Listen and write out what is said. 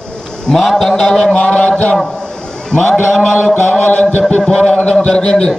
మా తండాలో మా రాజ్యం మా గ్రామాల్లో కావాలని చెప్పి పోరాడడం జరిగింది.